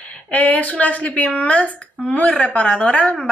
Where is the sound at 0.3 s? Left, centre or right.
Left.